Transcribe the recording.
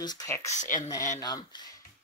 Toothpicks, and then.